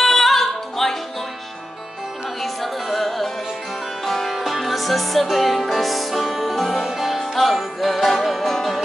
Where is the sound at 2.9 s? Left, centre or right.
Centre.